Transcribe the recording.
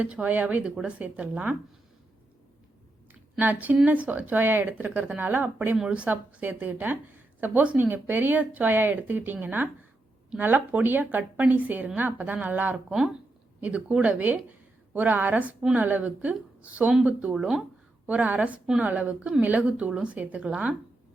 சோயாவை இது கூட சேர்த்துடலாம். நான் சின்ன சோயா எடுத்துருக்கிறதுனால அப்படியே முழுசாக சேர்த்துக்கிட்டேன். சப்போஸ் நீங்கள் பெரிய சோயா எடுத்துக்கிட்டிங்கன்னா நல்லா பொடியாக கட் பண்ணி சேருங்க, அப்போ தான் நல்லாயிருக்கும். இது கூடவே ஒரு அரை ஸ்பூன் அளவுக்கு சோம்புத்தூளும் ஒரு அரை ஸ்பூன் அளவுக்கு மிளகுத்தூளும் சேர்த்துக்கலாம்.